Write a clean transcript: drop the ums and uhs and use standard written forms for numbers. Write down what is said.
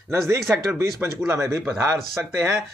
नजदीक सेक्टर 20 पंचकूला में भी पधार सकते हैं।